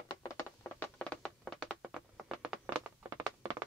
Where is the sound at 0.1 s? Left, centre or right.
Centre.